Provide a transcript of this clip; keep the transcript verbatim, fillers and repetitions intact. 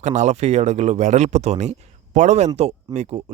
ఒక నలభై అడుగులు వెడల్పుతోని పొడవు ఎంతో మీకు.